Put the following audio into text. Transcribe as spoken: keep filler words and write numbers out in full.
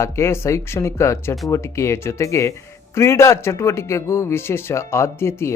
ಇಲಾಖೆ ಶೈಕ್ಷಣಿಕ ಚಟುವಟಿಕೆಯ ಜೊತೆಗೆ ಕ್ರೀಡಾ ಚಟುವಟಿಕೆಗೂ ವಿಶೇಷ ಆದ್ಯತೆ.